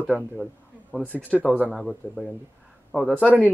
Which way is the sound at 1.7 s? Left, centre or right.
Centre.